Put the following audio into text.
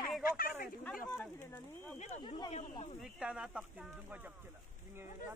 Mikta na taktin dunggo jakchila.